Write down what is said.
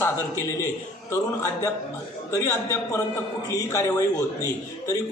सादर केलेले, तरुण अद्यापपर्यंत कुठलीही कार्यवाही होत नाही तरी.